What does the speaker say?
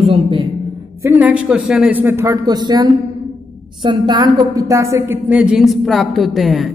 पे। फिर next question है इसमें थर्ड क्वेश्चन, संतान को पिता से कितने जीन्स प्राप्त होते हैं?